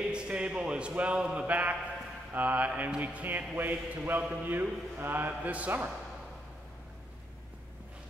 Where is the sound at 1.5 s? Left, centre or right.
Right.